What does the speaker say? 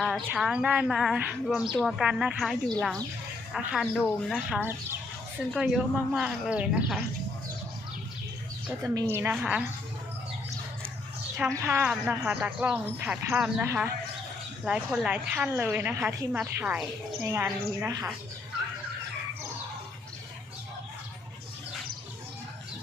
ช้างได้มารวมตัวกันนะคะ อยู่หลังอาคารโดมนะคะ ซึ่งก็เยอะมากๆเลยนะคะ ก็จะมีนะคะ ช่างภาพนะคะตากล้องถ่ายภาพนะคะ หลายคนหลายท่านเลยนะคะ ที่มาถ่ายในงานนี้นะคะ